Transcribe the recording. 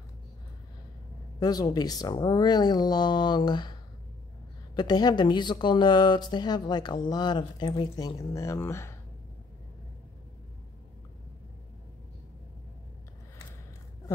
Those will be some really long, but they have the musical notes. They have like a lot of everything in them.